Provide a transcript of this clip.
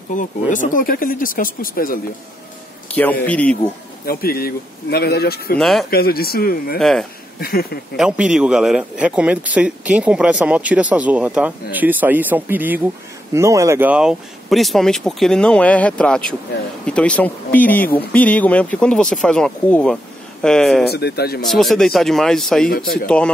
Colocou. Eu só coloquei aquele descanso pros pés ali, ó. Que era um perigo. É um perigo. Na verdade, eu acho que foi, né? Por causa disso, né? É. É um perigo, galera. Recomendo que você, quem comprar essa moto, tire essa zorra, tá? Tire isso aí, isso é um perigo. Não é legal, principalmente porque ele não é retrátil. Então isso é um perigo mesmo, porque quando você faz uma curva, se você deitar demais, isso aí se torna